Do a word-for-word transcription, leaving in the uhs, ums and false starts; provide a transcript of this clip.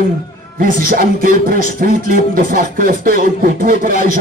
Wie sich angeblich friedliebende Fachkräfte und Kulturbereiche.